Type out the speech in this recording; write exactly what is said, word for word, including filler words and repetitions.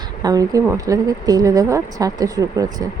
এমনকি মশলা থেকে তেলও দেখো ছাড়তে শুরু করেছে।